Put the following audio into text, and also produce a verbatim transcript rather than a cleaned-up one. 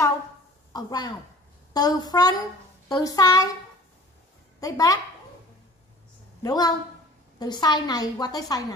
Đâu? Around. Từ front, từ side tới back, đúng không? Từ side này qua tới side này.